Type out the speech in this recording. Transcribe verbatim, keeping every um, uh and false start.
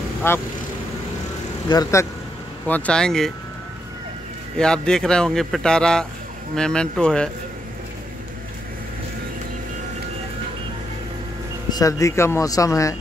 आप घर तक पहुंचाएंगे। ये आप देख रहे होंगे पिटारा मेमेंटो है। सर्दी का मौसम है।